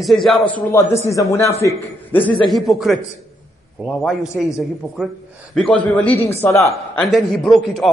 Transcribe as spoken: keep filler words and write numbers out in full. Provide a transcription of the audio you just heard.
He says, Ya Rasulullah, this is a munafiq. This is a hypocrite. Well, why you say he's a hypocrite? Because we were leading salah and then he broke it off.